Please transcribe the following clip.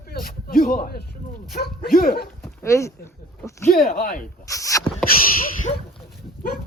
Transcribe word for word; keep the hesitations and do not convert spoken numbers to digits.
Є! Є! Ви- Є, гайка!